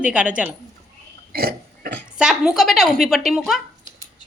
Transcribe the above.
કાઢો. ચલો, સાપ મૂકો બેટા, ઊભી પટ્ટી મૂકો.